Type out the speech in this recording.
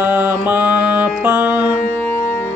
मा पा.